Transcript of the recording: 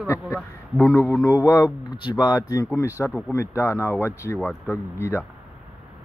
Buno obwa kibaati 3000, 5000 awo wakiwa togira.